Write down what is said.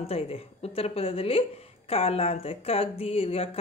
ಅಂತ ಇದೆ. ಉತ್ತರ ಪದದಲ್ಲಿ ಕಾಲ ಅಂತ, ಕ ದೀರ್ಘ.